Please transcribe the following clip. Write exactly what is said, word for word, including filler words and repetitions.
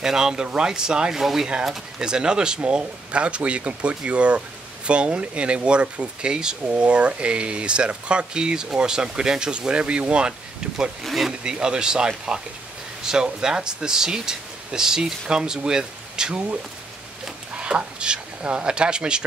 And on the right side, what we have is another small pouch where you can put your phone in a waterproof case or a set of car keys or some credentials, whatever you want to put in the other side pocket. So that's the seat. The seat comes with two uh, attachment straps.